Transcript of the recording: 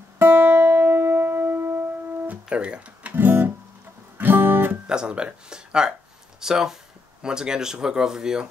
There we go. That sounds better. Alright, so once again, just a quick overview.